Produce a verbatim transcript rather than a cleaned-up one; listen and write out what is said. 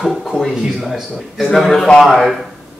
Queen. He's nice though. And number five.